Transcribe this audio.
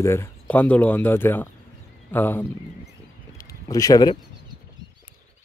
Vedere. Quando lo andate a ricevere.